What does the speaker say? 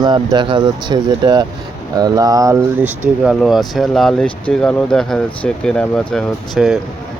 দেখা যাচ্ছে যেটা লাল স্টিক আলু আছে, লাল স্টিক আলু দেখা যাচ্ছে কেনা বেচা হচ্ছে।